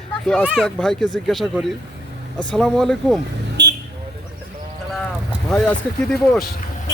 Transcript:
তো আজকে এক ভাইকে জিজ্ঞাসা করি। আসসালামু আলাইকুম ভাই, আজকে কি দিবস?